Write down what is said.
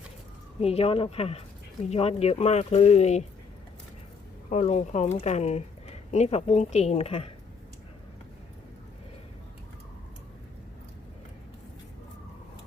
มียอดแล้วค่ะ มียอดเยอะมากเลย เอาลงพร้อมกัน นี่ผักบุ้งจีนค่ะ